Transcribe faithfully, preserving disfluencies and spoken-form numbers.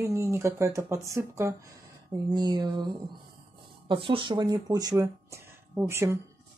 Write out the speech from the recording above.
Ни какая-то подсыпка, ни подсушивание почвы. В общем,